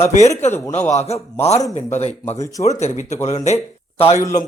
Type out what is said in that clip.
பேருக்கு அது உணவாக மாறும் என்பதை மகிழ்ச்சியோடு தெரிவித்துக் கொள்கின்றேன். தாயுள்ளம்.